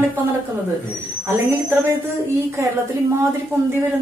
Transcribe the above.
ഇപ്പൊ നടക്കുന്നത്. അല്ലെങ്കിൽ ഇത്ര പേര് ഈ കേരളത്തിൽ ഇമാതിരി പൊന്തി വരുന്ന.